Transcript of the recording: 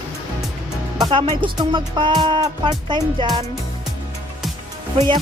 Baka may gustong magpa part-time dyan. Free.